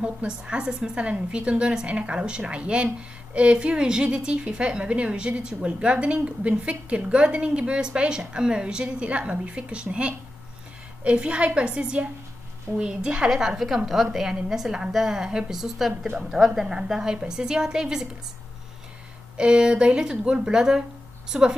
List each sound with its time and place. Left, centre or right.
0.0 s a woman's voice: centre
19.3 s a woman's voice: centre